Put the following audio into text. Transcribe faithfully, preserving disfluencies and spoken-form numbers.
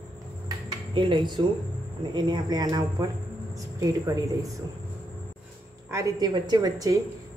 એ લઈશું અને એને આપણે આના ઉપર સ્પ્રેડ કરી દઈશું. આ રીતે વચ્ચે વચ્ચે.